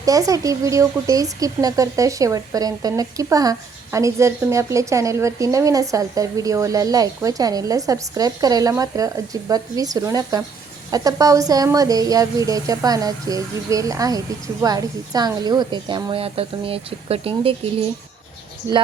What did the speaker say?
त्यासाठी व्हिडिओ कुठेही स्किप न करता शेवटपर्यंत नक्की पहा आणि जर तुम्ही आपल्या चॅनेलवरती नवीन असाल तर व्हिडिओला लाईक व चॅनेलला सबस्क्राईब करायला मात्र अजिबात विसरू नका. आता पावसाळ्यामध्ये या विड्याच्या पानाची जी वेल आहे तिची वाढ ही चांगली होते, त्यामुळे आता तुम्ही याची कटिंग देखील ही.